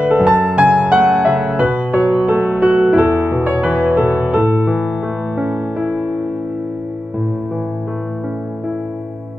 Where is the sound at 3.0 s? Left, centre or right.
Right.